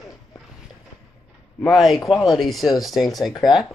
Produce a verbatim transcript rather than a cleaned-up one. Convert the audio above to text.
My quality still stinks like crap.